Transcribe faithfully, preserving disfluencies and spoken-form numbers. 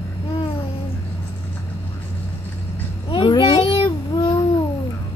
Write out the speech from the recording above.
Mm. Green? Blue.